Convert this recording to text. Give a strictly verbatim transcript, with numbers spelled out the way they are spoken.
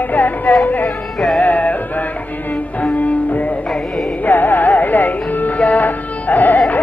ಅಂತರಂಗ.